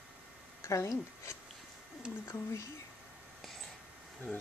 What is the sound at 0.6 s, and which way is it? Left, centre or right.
Speech, left.